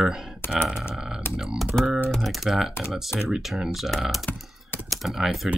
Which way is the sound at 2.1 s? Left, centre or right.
Centre.